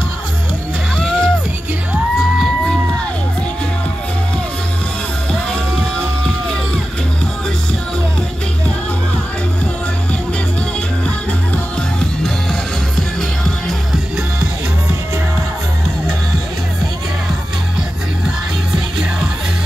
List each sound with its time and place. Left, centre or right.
0.9 s music: centre
5.3 s music: centre